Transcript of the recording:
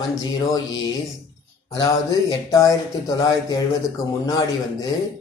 70 is, அதாவது 8970க்கு முன்னாடி வந்து.